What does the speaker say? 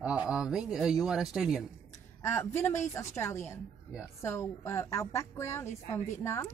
Vinh, you are Australian. Vietnamese Australian. Yeah. So our background is from Vietnam.